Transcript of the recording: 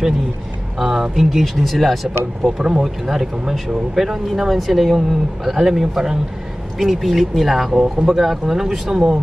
Usually, engaged din sila sa pagpo-promote, kunwari kung may show. Pero hindi naman sila yung, alam mo yung parang pinipilit nila ako. Kumbaga, kung anong gusto mo,